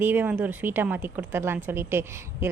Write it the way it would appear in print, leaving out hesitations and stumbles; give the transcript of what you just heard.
இதுவே வந்து ஒரு ஸ்வீட்டாக மாற்றி கொடுத்துடலான்னு சொல்லிட்டு.